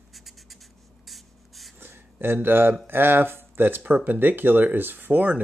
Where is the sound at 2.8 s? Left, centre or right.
Right.